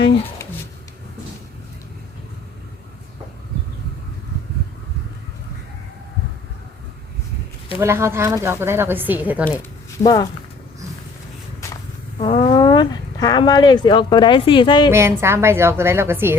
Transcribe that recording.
แต่เวลาเขาทางมันจะออกตัวได้เราก็สี่ใส่ตัวนี้ บ่อ๋อถามว่าเลขสิออกตัวใดสี่ใส่ แมนสามใบจะออกตัวได้เราก็สี่